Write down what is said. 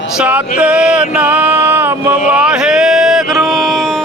Satnam Waheguru.